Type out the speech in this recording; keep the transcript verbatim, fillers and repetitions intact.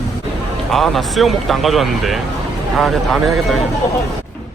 아, 나 수영복도 안 가져왔는데. 아, 그냥 다음에 해야겠다, 그냥.